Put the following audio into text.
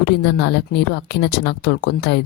3ರಿಂದ 4 ನೀರು ಅಕ್ಕಿನ ಚೆನ್ನಾಗಿ ತೊಳ್ಕೊತಾ.